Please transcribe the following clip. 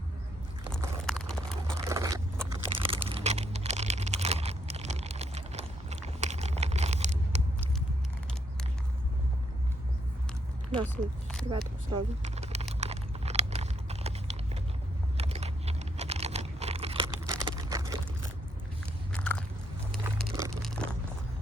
Да, серветку сразу.